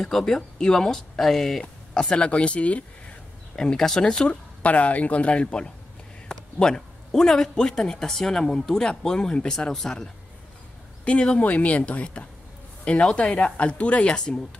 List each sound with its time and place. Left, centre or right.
0.0 s a man's voice: centre
2.0 s speech: left
3.5 s a man's voice: centre
4.3 s a man's voice: left; by 10.0 s centre
11.1 s speech: left